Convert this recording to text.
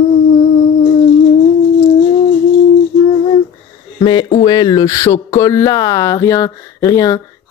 Mais où est le chocolat? Rien, rien.